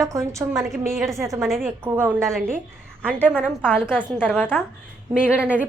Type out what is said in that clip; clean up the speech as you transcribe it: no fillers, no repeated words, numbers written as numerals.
కొంచెం మనకి మీగడ శాతం అనేది ఎక్కువగా ఉండాలండి. అంటే మనం పాలు కాసిన తర్వాత మీగడ అనేది.